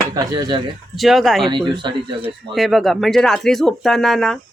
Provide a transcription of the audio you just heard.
एक काचेचा जग आहे. जग आहे पूर्ण. पाणी ज्यूससाठी जग आहे small. हे बघा, म्हणजे रात्री झोपताना ना.